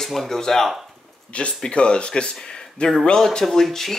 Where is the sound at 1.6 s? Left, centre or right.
Left.